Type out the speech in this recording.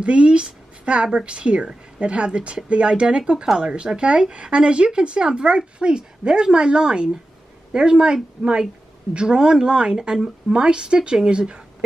These fabrics here that have the identical colors, okay? And as you can see, I'm very pleased. There's my line. There's my drawn line, and my stitching is